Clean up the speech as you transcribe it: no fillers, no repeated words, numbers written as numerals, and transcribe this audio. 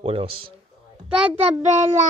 What else? Tata Bella.